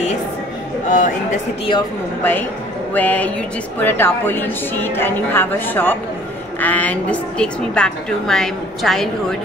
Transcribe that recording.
In the city of Mumbai, where you just put a tarpaulin sheet and you have a shop. And this takes me back to my childhood.